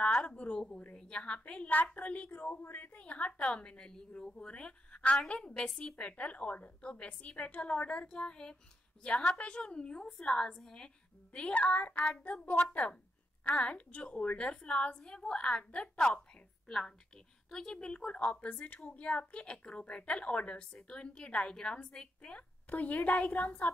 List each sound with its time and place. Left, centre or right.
0.1 s a sound: left
0.9 s a woman's voice: centre
11.3 s a woman's voice: left